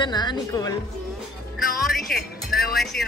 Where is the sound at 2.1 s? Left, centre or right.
Left.